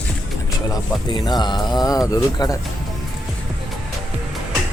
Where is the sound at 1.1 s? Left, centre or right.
Centre.